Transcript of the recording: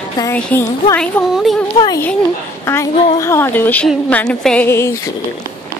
在心怀风铃怀心，爱我好就心满飞。